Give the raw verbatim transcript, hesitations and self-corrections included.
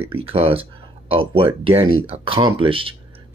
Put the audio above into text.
Because of what Danny accomplished.